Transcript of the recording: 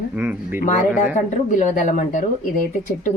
మారేడాకు అంటారు, బిల్వదళం అంటారు. ఇదైతే చెట్టు.